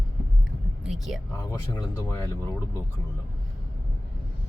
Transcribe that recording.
ഇരിക്കുക. ആഘോഷങ്ങൾ എന്തുമായാലും റോഡ് ബ്ലോക്കാണല്ലോ.